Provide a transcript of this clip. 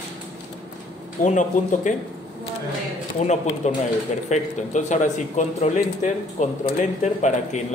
1 punto ¿qué? 1.9, perfecto. Entonces ahora sí, control enter, control enter para que en